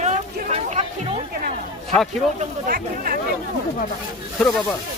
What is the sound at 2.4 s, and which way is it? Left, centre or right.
Speech, right.